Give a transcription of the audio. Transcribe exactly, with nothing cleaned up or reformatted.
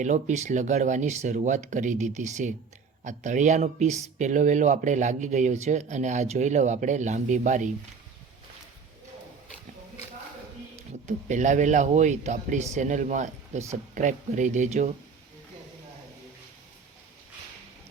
પહેલો પીસ લગાડવાની શરૂઆત કરી દીધી છે. આ તળિયાનો પીસ પહેલો વહેલો આપણે લાગી ગયો છે અને આ જોઈ લો આપણે લાંબી બારી. તો પહેલાં વહેલા હોય તો આપણી ચેનલમાં તો સબસ્ક્રાઈબ કરી દેજો.